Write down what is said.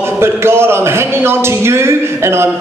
But God, I'm hanging on to you and I'm